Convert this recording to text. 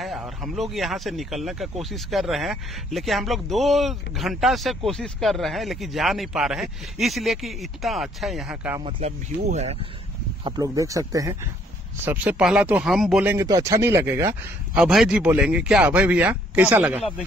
और हम लोग यहाँ से निकलने का कोशिश कर रहे हैं, लेकिन हम लोग 2 घंटा से कोशिश कर रहे हैं लेकिन जा नहीं पा रहे हैं, इसलिए कि इतना अच्छा यहाँ का मतलब व्यू है, आप लोग देख सकते हैं। सबसे पहला तो हम बोलेंगे तो अच्छा नहीं लगेगा, अभय जी बोलेंगे। क्या अभय भैया कैसा लगा?